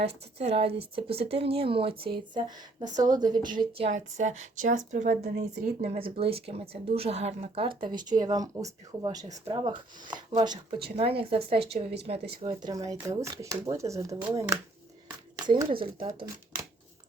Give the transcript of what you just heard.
Щастя, це радість, це позитивні емоції, це насолода від життя, це час, проведений з рідними, з близькими. Це дуже гарна карта. Віщує вам успіх у ваших справах, у ваших починаннях. За все, що ви візьметесь, ви отримаєте успіх і будете задоволені своїм результатом.